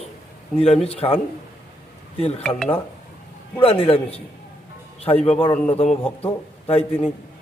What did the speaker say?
নিরামিষ খান, তেল খান না, পুরা নিরামিষই। সাই বাবার অন্যতম ভক্ত, তাই তিনি।